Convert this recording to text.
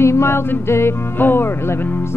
Miles a day for 11.